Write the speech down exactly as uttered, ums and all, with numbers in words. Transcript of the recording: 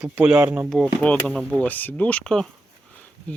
Популярна була, продана була сідушка.